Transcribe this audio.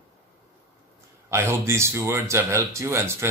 I hope these few words have helped you and strengthened.